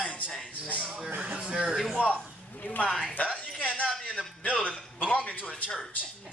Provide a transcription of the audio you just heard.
Changes. New walk, new mind. You cannot be in the building belonging to a church.